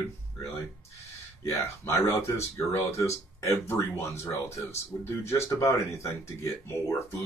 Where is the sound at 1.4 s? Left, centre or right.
Left.